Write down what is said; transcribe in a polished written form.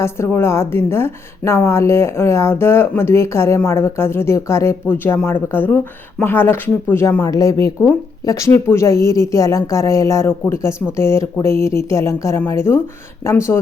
ಶಾಸ್ತ್ರಗಳು ಆದ್ದರಿಂದ ನಾವು ಅಲ್ಲೇ ಯಾವುದೇ ಮದುವೆ ಕಾರ್ಯ ಮಾಡಬೇಕಾದ್ರೂ, ದೇವ ಕಾರ್ಯ ಪೂಜೆ ಮಾಡಬೇಕಾದ್ರೂ ಮಹಾಲಕ್ಷ್ಮಿ ಪೂಜೆ ಮಾಡಲೇಬೇಕು. ಲಕ್ಷ್ಮೀ ಪೂಜೆ ಈ ರೀತಿ ಅಲಂಕಾರ ಎಲ್ಲರೂ ಕೂಡಿ ಮುತ್ತೈದೆಯರು ಕೂಡ ಈ ರೀತಿ ಅಲಂಕಾರ ಮಾಡಿದ್ದು. ನಮ್ಮ.